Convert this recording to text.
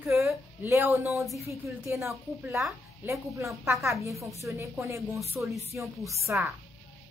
Ke lè w nan yon difikilte nan koup la, lè koup lan pa ka byen fonksyone, konnen gon solisyon pou sa.